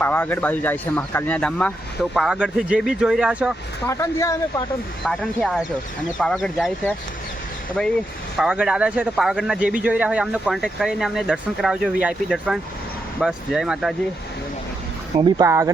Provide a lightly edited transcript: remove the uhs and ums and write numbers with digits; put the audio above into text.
પાવાગઢ બાજુ જાય છે મહાકાલીના ધામમાં. તો પાવાગઢથી જે બી જોઈ રહ્યા છો. પાટણથી આવ્યા અમે, પાટણથી. પાટણથી આવ્યા છો અને પાવાગઢ જાય છે. તો ભાઈ, પાવાગઢ આવ્યા છે તો પાવાગઢના જે બી જોઈ રહ્યા હોય અમને કોન્ટેક્ટ કરીને અમને દર્શન કરાવજો, વીઆઈપી દર્શન. બસ, જય માતાજી. હું બી પાવાગઢ.